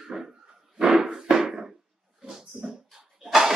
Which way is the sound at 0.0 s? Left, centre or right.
Centre.